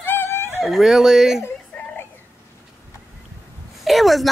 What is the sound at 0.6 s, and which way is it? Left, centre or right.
Speech, centre.